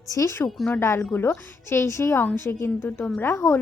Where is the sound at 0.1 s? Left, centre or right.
Left.